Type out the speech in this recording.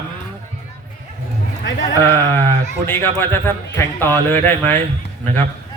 คู่นี้ครับว่าถ้าท่านแข่งต่อเลยได้ไหมนะครับ